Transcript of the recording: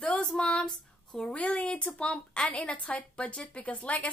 Those moms who really need to pump and in a tight budget, because like I